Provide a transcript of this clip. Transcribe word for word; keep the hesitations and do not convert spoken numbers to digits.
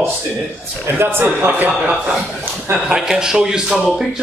Lost in it, and that's it. I can, I can show you some more pictures.